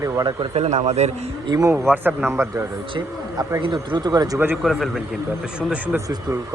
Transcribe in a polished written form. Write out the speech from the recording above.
Order করে ফেলেন। আমাদের imo WhatsApp number দেওয়া রয়েছে, আপনারা কিন্তু দ্রুত করে যোগাযোগ করে ফেলবেন। কিন্তু এত সুন্দর সুন্দর সুইচ।